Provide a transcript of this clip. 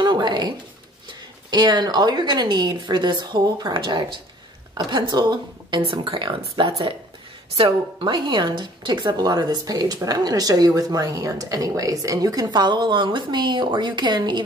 Away. And all you're gonna need for this whole project, a pencil and some crayons. That's it. So my hand takes up a lot of this page, but I'm gonna show you with my hand anyways, and you can follow along with me, or you can